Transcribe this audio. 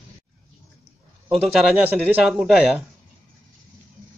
Untuk caranya sendiri sangat mudah ya.